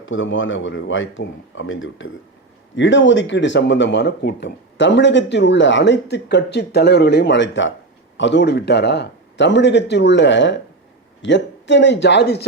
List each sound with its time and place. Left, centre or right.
0.0 s speech: left